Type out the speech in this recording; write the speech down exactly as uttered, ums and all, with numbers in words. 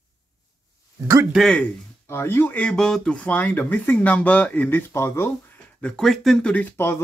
Good day! Are you able to find the missing number in this puzzle? The question to this puzzle